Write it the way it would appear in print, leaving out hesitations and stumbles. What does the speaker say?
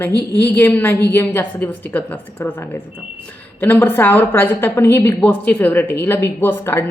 ही game ना, ही game जास्त दिवस टिकत नसते खरं सांगायचं तर. तर नंबर 6वर प्राजक्ता, पण ही बिग बॉसची फेवरेट आहे. हिला बिग बॉस काढणार.